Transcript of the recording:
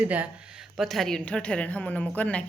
દીધા, પથારીયું ઠઠરે હમું નમું કરી નાખી.